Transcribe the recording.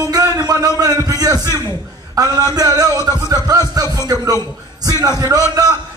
Bungeni mwanaume ananipigia simu, ananiambia leo utafute plasta ufunge mdomo. Sina kidonda.